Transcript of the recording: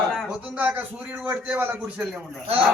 పొద్దున్న దాకా సూర్యుడు కొడితే వాళ్ళ గుడిసెలనే ఉండాలి.